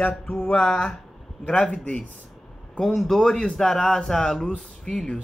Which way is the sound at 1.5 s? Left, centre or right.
Left.